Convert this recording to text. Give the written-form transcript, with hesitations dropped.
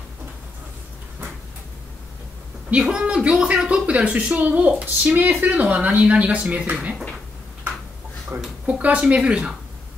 日本の行政のトップである首相を指名するのは何々が指名するよね。国会。国会が指名するじゃん。